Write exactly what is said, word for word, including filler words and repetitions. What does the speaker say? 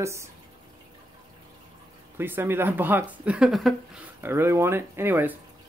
Please send me that box. I really want it. Anyways.